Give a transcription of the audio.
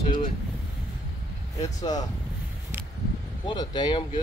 To it. It's what a damn good.